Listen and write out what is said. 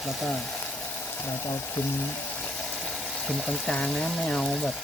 แล้วก็ เราจะเอาเค็ม เค็มกลางๆนะไม่เอาแบบ